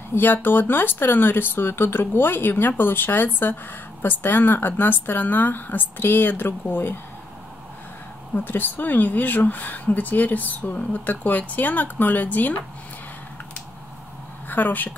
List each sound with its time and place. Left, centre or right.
0.1 s speech: left
8.5 s speech: left
14.5 s speech: left